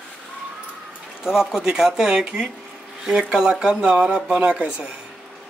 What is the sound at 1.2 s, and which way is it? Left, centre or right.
Speech, centre.